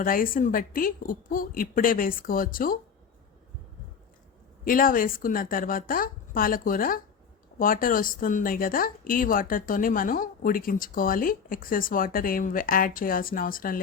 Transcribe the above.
రైస్ని బట్టి ఉప్పు ఇప్పుడే వేసుకోవచ్చు. ఇలా వేసుకున్న తర్వాత పాలకూర వాటర్ వస్తున్నాయి కదా, ఈ వాటర్తోనే మనం ఉడికించుకోవాలి. ఎక్సెస్ వాటర్ ఏం యాడ్ చేయాల్సిన అవసరం లేదు.